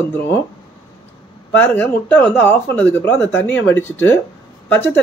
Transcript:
வந்துடும். பாருங்கள், முட்டை வந்து ஆஃப் பண்ணதுக்கப்புறம் அந்த தண்ணியை வடிச்சிட்டு பச்சை